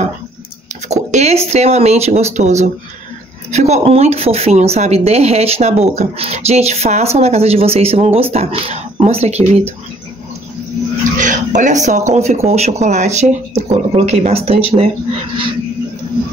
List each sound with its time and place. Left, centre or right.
1.1 s a sound: right
1.5 s a woman's voice: right
11.1 s a woman's voice: right